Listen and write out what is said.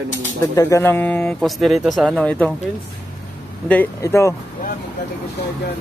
Dagdagan ng poste rito sa ano ito. Fence? Hindi, ito. Yan, magkadagdag tayo dyan.